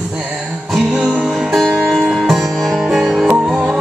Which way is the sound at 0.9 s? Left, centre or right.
Centre.